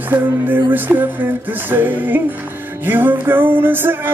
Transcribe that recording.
Done, there is nothing to say. You have gone and so.